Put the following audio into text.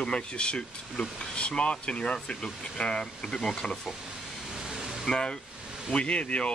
Makes your suit look smart and your outfit look a bit more colourful. Now, we hear the